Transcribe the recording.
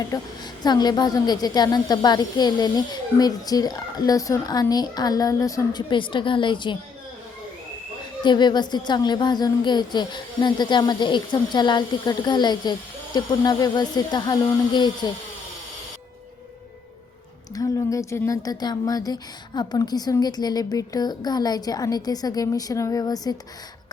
चांगले भाजून घ्यायचे. त्यानंतर बारीक केलेली मिरची, लसूण आणि आलं लसूणची पेस्ट घालायची. ते व्यवस्थित चांगले भाजून घ्यायचे. नंतर त्यामध्ये 1 चमचा लाल तिखट घालायचे. ते पुन्हा व्यवस्थित हलवून घ्यायचे. नंतर त्यामध्ये आपण किसून घेतलेले बीट घालायचे आणि ते सगळे मिश्रण व्यवस्थित.